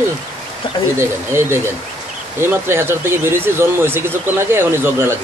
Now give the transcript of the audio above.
এই দেখেন, এই দেখেন, এই মাত্র হ্যাচার থেকে বেরিয়েছে, জন্ম হয়েছে কিছুক্ষণ আগে, এখনই ঝগড়া লাগছে।